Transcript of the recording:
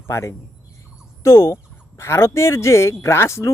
পারেনি। তো ভারতের যে গ্রাসরুট।